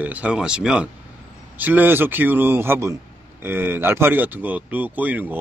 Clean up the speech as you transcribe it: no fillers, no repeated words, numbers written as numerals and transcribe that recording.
사용하시면 실내에서 키우는 화분, 날파리 같은 것도 꼬이는 거.